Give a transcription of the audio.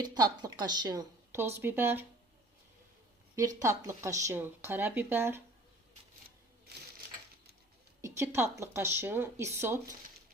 1 tatlı kaşığı toz biber, 1 tatlı kaşığı karabiber, 2 tatlı kaşığı isot.